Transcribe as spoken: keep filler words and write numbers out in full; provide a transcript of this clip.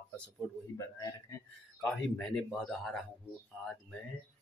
आपका सपोर्ट वही बनाए रखें। काफ़ी महीने बाद आ रहा हूँ आज मैं।